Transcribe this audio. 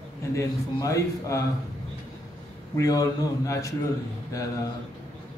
And then for Maif, we all know naturally that.